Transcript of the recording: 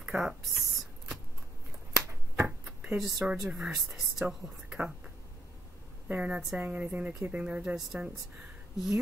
Cups. Page of Swords reversed. They still hold the cup. They're not saying anything. They're keeping their distance.